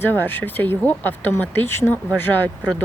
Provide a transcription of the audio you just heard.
Завершився, його автоматично вважають.